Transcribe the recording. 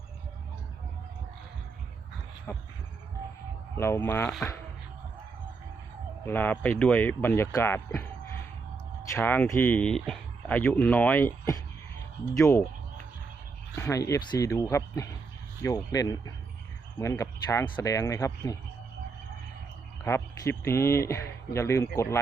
ครับ เรามาลาไปด้วยบรรยากาศ ช้างที่อายุน้อย โยกให้ FC ดูครับ โยกเล่นเหมือนกับช้างแสดงเลยครับนี่ ครับ คลิปนี้อย่าลืมกดไลค์